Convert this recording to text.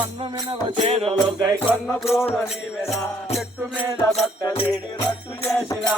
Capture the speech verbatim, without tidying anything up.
కన్ను మినగ చేరులు గైకొన్న బ్రోడ నీవెరా. చెట్టు మీద బట్టలేడి రట్టు చేసిన.